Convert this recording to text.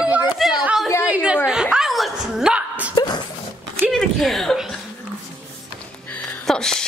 Yourself. Yeah, you were. I was not. Give me the camera. Don't.